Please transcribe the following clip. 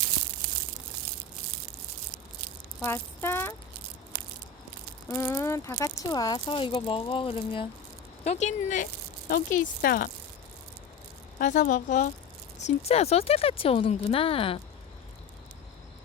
왔어? 응, 다 같이 와서 이거 먹어, 그러면. 여기 있네. 여기 있어. 와서 먹어. 진짜 쏘세같이 오는구나.